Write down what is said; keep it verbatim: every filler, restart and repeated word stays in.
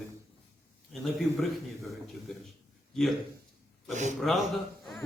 І напівбрехні, до речі, теж. Є або правда, або